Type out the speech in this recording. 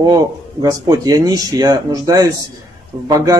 О Господь, я нищий, я нуждаюсь в богатстве.